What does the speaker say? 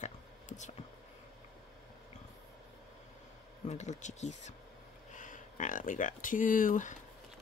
Okay, that's fine. My little cheekies. All right, let me grab two.